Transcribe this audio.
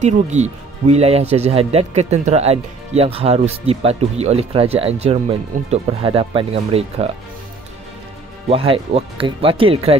Rugi, wilayah jajahan dan ketenteraan yang harus dipatuhi oleh kerajaan Jerman untuk berhadapan dengan mereka. Wakil.